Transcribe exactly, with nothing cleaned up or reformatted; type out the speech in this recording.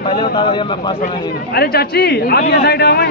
पहले बता दो भैया, मैं पास समय नहीं। अरे चाची, आप ये साइड आओ।